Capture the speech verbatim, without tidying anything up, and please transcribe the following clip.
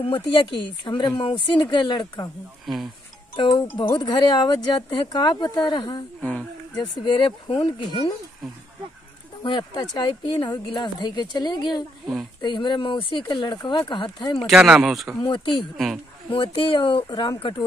मतिया की हमरे मौसी के लड़का हूँ, तो बहुत घरे आवत जाते हैं, का पता रहा। जब सवेरे फोन की ना तो मैं अत्ता चाय पी ना गिलास धई के चले गए। तो हमरे मौसी के लड़कवा कहत है। क्या नाम है उसका? मोती। मोती और राम कटोरी।